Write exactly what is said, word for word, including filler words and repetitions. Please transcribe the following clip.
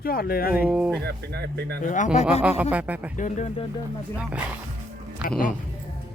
ยอดเลยนะนี่ โอ้ เออเอาไป เอาเอาเอาไปไปไป เดินเดินเดินเดินมาพี่น้อง อืม